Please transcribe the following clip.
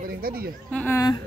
Yang tadi ya?